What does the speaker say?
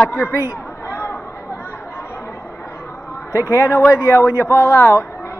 Lock your feet. Take Hannah with you when you fall out.